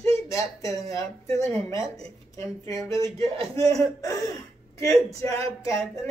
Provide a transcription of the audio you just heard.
Take that feeling. I'm feeling romantic. I feel really good. Good job, guys.